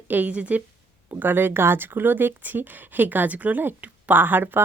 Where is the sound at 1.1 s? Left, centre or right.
Right.